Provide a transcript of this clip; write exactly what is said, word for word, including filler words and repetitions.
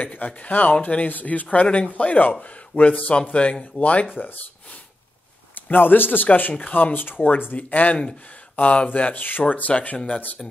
Account, and he's, he's crediting Plato with something like this. Now, this discussion comes towards the end of that short section that's